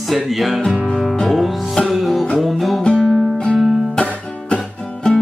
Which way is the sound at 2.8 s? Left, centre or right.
Centre.